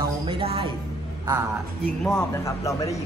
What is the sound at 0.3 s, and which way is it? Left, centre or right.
Speech, right.